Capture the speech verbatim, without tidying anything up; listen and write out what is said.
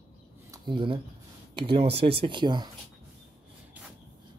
Lindo, né? O que eu queria mostrar é esse aqui, ó.